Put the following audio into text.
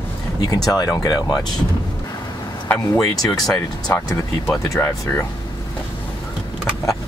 You can tell I don't get out much. I'm way too excited to talk to the people at the drive-thru.